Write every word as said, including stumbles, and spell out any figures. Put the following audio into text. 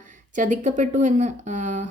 ചതിക്കപ്പെട്ടു എന്ന്.